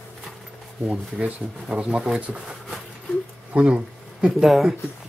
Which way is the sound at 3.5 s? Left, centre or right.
Right.